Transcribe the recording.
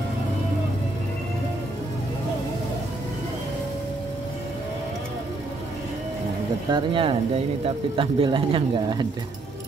Nah, getarnya ada ini tapi tampilannya nggak ada.